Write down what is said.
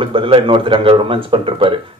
பதிலாக இன்னொருத்தர் அங்கே ரொமான்ஸ் பண்ணிருப்பாரு.